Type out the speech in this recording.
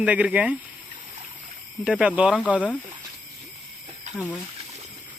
దగ్గరికి అంటే పెద్ద దూరం కాదు. అమ్మో.